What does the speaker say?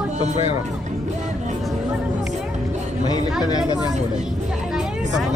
Sombrero. Mahilig ka niya ganyang kulay. Ito.